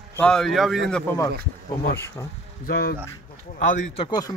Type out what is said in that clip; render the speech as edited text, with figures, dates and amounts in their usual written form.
Pa ja vidim da pomažu. Pomažu, a? Ali tako su.